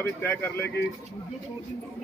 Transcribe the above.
भी तय कर लेगी।